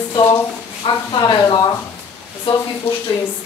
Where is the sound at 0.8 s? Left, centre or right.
Left.